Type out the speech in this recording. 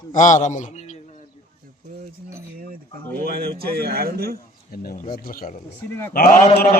రమ్మను. ఓ ఆయన వచ్చే ఆనంద్. కాడ. రావాలి త్వరగా.